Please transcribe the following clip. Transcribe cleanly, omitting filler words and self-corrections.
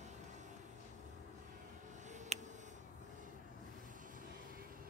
(no speech)